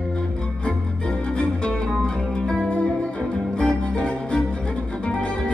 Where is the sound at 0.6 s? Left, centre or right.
Centre.